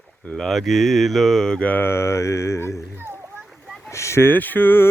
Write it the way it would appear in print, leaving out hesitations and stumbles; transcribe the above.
লাগিল গায়ে। সে।